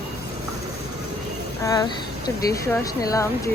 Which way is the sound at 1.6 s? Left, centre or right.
Centre.